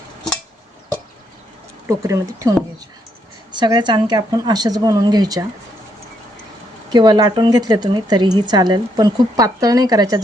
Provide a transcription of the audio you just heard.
टोकरीमध्ये ठेवून घ्यायच्या. सगळ्या चाणक्या आपण अशाच बनवून घ्यायच्या किंवा लाटून घेतले तुम्ही तरीही चालेल, पण खूप पातळ नाही करायच्या.